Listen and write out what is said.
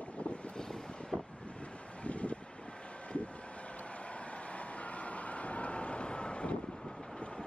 (no speech)